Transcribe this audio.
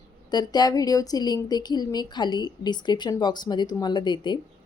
तर त्या व्हिडिओची लिंक देखील मी खाली डिस्क्रिप्शन बॉक्समध्ये तुम्हाला देते.